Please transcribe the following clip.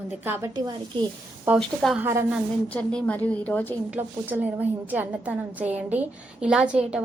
ఉంది. కాబట్టి వారికి పౌష్టికాహారాన్ని అందించండి మరియు ఈరోజు ఇంట్లో పూజలు నిర్వహించి అన్నదానం చేయండి. ఇలా చేయటం.